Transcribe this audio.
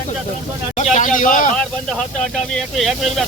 311, 12, 15, 17, 18, 20, 21, 21 રૂપિયા.